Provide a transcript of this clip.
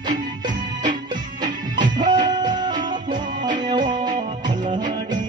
એવો.